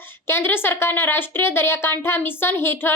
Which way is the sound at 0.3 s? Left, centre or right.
Left.